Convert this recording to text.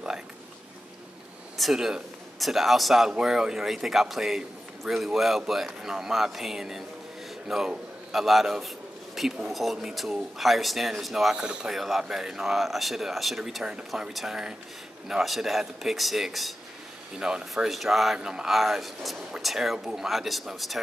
Like, to the outside world, you know, they think I played really well, but, you know, in my opinion, and, you know, a lot of people who hold me to higher standards know I could have played a lot better. You know, I should have returned the punt return. You know, I should have had the pick six. You know, in the first drive, you know, my eyes were terrible. My eye discipline was terrible.